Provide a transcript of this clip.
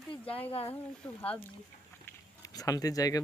জায়গা এখন একটু ভাবছি। শান্তির জায়গা।